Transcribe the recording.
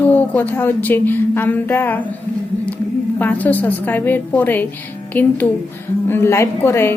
কথা হচ্ছে, আমরা 500 সাবস্ক্রাইবের পরে কিন্তু লাইভ করে।